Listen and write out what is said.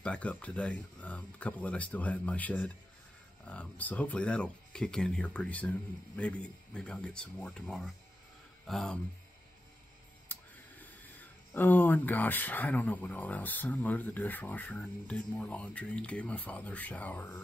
Back up today, a couple that I still had in my shed. So hopefully that'll kick in here pretty soon. Maybe I'll get some more tomorrow. Oh, and gosh, I don't know what all else. I unloaded the dishwasher and did more laundry and gave my father a shower.